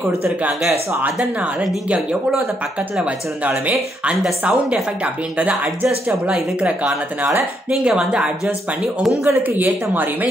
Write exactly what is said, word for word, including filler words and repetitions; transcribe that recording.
கொடுத்துருக்காங்க. ஸோ அதனால நீங்க எவ்வளோ அதை பக்கத்துல வச்சிருந்தாலுமே அந்த சவுண்ட் எஃபெக்ட் அப்படின்றது அட்ஜஸ்டபிளா இருக்கிற காரணத்தினால நீங்க வந்து அட்ஜஸ்ட் பண்ணி உங்களுக்கு ஏற்ற மாதிரியுமே.